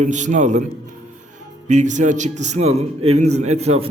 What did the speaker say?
Görüntüsünü alın, bilgisayar çıktısını alın, evinizin etrafını.